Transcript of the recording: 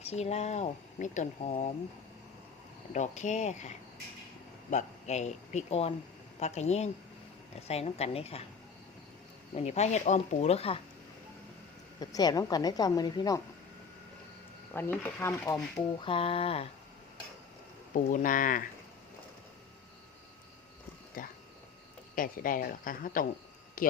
ชีลาวมีต้นหอม ดอกแค่ค่ะ บักไก่พริกอ่อนผักกระแยง ใส่น้ำกันเลยค่ะ มื้อนี้พาเฮ็ดออมปูแล้วค่ะ แซ่บๆน้ำกันได้อจ้ามื้อนี้พี่น้อง วันนี้จะทำออมปูค่ะ ปูนา จ้ะ ใกล้จะได้แล้วล่ะค่ะเราต้อง